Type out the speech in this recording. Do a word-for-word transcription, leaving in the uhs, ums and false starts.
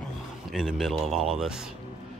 In the middle of all of this.